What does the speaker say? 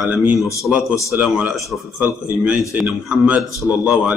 العالمين، والصلاة والسلام على أشرف الخلق أجمعين سيدنا محمد صلى الله عليه.